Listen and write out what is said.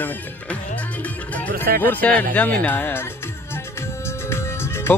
बुरसेट जमीन है यार।